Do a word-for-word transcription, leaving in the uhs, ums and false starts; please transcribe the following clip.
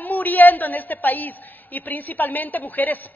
Muriendo en este país y principalmente mujeres.